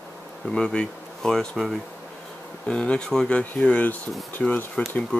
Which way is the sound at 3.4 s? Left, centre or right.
Left.